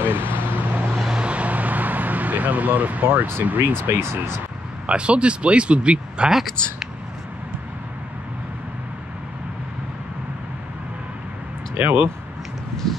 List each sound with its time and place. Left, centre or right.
0.0 s vehicle: right
1.1 s vehicle: right
3.4 s speech: right
3.7 s speech: right
4.8 s speech: right
11.8 s speech: right